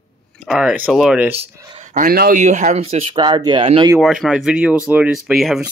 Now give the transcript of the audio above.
Alright, so Lourdes, I know you haven't subscribed yet. I know you watch my videos, Lourdes, but you haven't